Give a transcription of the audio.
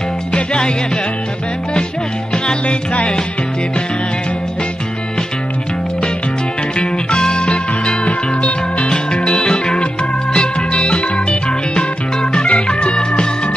ገዳዬ ለምነሽ አለኝታዬ እንዴት ነሽ?